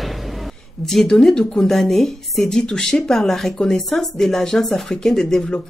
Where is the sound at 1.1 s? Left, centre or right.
Centre.